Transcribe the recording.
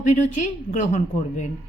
অভিরুচি গ্রহণ করবেন।